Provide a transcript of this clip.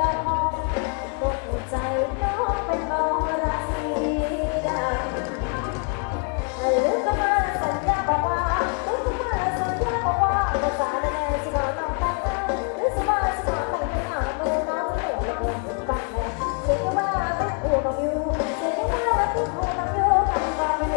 ตกใจน้องเป็นบอราศี ดำ ลึกก็มาสัญญาบอกว่าลึกก็มาสัญญาบอกว่าภาษาแน่สิขอน้องแต่งงานหรือสิว่าสิขอแต่งไม่เอามือน้องที่เหลือละมือฟังแน่เสียงว่าติดหูน้องอยู่เสียงว่าติดหูน้องอยู่คำว่าไม่